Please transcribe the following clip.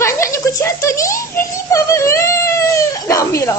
Banyaknya kucing atuk ni. Lima apa? Ambil lah.